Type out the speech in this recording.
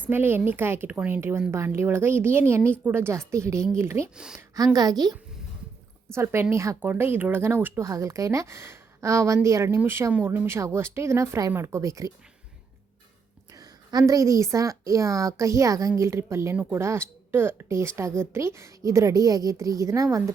ಮೇಲೆ ಎಣ್ಣೆ ಕಾಯಕ್ಕೆ ಇಟ್ಕೊಂಡೇನಿ ರೀ ಒಂದು ಬಾಣಲಿ ಒಳಗೆ. ಇದೇನು ಎಣ್ಣೆ ಕೂಡ ಜಾಸ್ತಿ ಹಿಡಿಯಂಗಿಲ್ಲ ರೀ. ಹಾಗಾಗಿ ಸ್ವಲ್ಪ ಎಣ್ಣೆ ಹಾಕ್ಕೊಂಡು ಇದ್ರೊಳಗನ ಉಷ್ಟು ಹಾಗಲಕಾಯಿನ ಒಂದು 2 ನಿಮಿಷ 3 ನಿಮಿಷ ಆಗುವಷ್ಟು ಇದನ್ನು ಫ್ರೈ ಮಾಡ್ಕೋಬೇಕ್ರಿ. ಅಂದರೆ ಇದು ಕಹಿ ಆಗಂಗಿಲ್ಲ ರೀ ಪಲ್ಯನೂ ಕೂಡ, ಅಷ್ಟು ಟೇಸ್ಟ್ ಆಗತ್ತೆ ರೀ. ಇದು ರೆಡಿ ಆಗೈತೆ ರೀ. ಇದನ್ನು ಒಂದು.